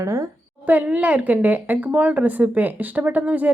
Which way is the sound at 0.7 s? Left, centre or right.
Centre.